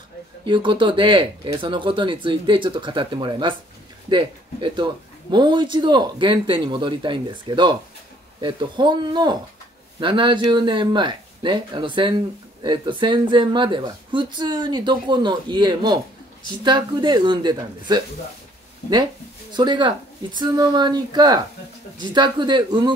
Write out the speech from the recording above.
ということで、そのことについてちょっと語ってもらいます。で、もう一度原点に戻りたいんですけど、ほんの70年前、ね、戦前までは普通にどこの家も自宅で産んでたんです。ね、それがいつの間にか自宅で産む。